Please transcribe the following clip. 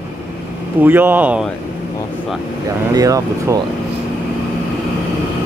不要哎，哇塞，两列倒不错。